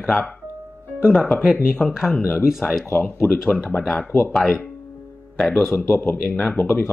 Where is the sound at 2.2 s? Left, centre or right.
Left.